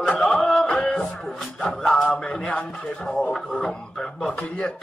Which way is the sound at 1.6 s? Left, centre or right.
Centre.